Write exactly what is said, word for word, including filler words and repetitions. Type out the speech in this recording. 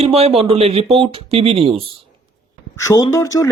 চিন্ময় মণ্ডলের report, PB news. সৌন্দর্য।